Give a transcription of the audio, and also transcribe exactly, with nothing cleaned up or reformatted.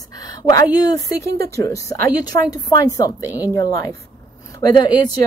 Well, are you seeking the truth? Are you trying to find something in your life? Whether it's your